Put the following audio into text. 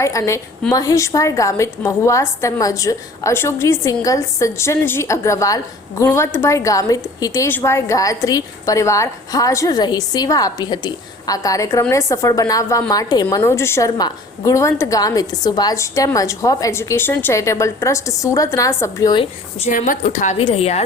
અને મહેશભાઈ ગામિત મહુવાસ તેમજ અશોકજી સિંગલ, સજ્જનજી અગ્રવાલ, ગુણવંતભાઈ ગામિત, હિતેશભાઈ ગાયત્રી પરિવાર હાજર રહી સેવા આપી હતી. આ કાર્યક્રમને સફળ બનાવવા માટે મનોજ શર્મા, ગુણવંત ગામિત, સુભાષ તેમજ hope education charitable trust સુરતના સભ્યોએ જહેમત ઉઠાવી રહ્યા.